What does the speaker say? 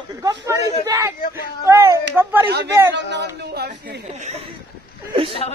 Gabbar is back. ओए, Gabbar is back.